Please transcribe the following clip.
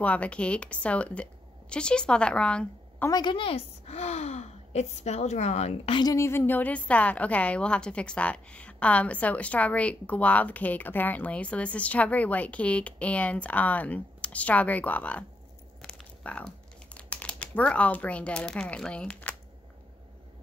Guava cake. So did she spell that wrong? Oh my goodness. It's spelled wrong. I didn't even notice that. Okay, we'll have to fix that. So strawberry guava cake, apparently. So this is strawberry white cake and strawberry guava. Wow. We're all brain dead, apparently.